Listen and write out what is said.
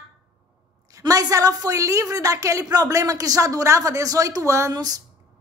Mas ela foi livre daquele problema que já durava 18 anos.